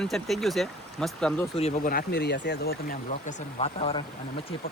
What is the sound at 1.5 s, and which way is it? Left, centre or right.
Speech, left.